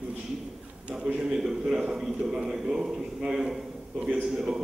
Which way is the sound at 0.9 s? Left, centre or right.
Right.